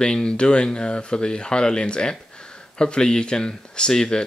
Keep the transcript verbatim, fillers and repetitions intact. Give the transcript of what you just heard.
Been doing uh, for the HyloLens app. Hopefully you can see that.